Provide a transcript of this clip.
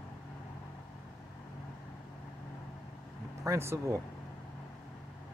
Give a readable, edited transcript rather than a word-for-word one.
Principal.